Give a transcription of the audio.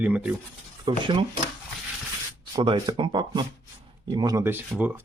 мм в товщину. Складається компактно і можна десь в